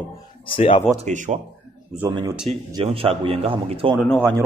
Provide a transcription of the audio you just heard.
C'est à votre choix. Uzomenya uti jewe ncaguye ngaha mu gitondo niho hanyura.